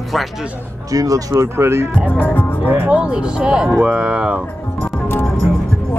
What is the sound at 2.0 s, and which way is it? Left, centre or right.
Speech, left.